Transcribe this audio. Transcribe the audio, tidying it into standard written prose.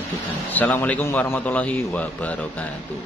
Assalamualaikum warahmatullahi wabarakatuh.